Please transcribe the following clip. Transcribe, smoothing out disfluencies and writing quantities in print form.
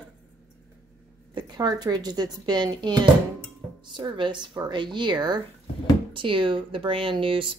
The cartridge that's been in service for a year to the brand new